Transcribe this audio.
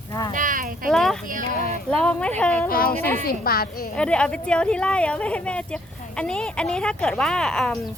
ได้ เหรอ ลองไหมเธอลองไหม 40 บาทเอง เออเดี๋ยวเอาไปเจียวที่ไร่เอาไปให้แม่เจียว อันนี้ถ้าเกิดว่า